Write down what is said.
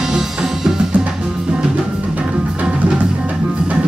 (no speech)